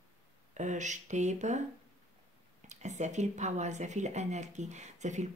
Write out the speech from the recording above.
Stäbe, sehr viel Power, sehr viel Energie, sehr viel.